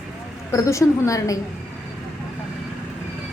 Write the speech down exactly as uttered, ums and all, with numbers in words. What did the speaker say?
प्रदूषण होणार नाही.